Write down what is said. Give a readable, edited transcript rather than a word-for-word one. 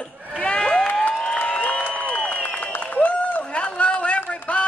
Woo! Hello, everybody.